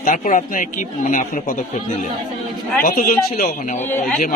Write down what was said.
তারপর আপনি কি মানে আপনার পদক্ষেপ নিলেন? কতজন ছিল ওখানে যে?